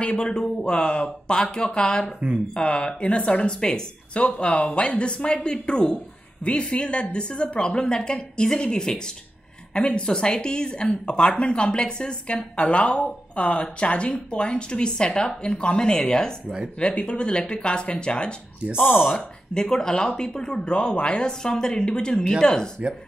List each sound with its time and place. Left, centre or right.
0.0 s speech: left
0.3 s speech: centre
2.1 s speech: right
2.5 s speech: left
4.1 s speech: left
12.5 s speech: left; by 16.3 s centre
16.9 s speech: left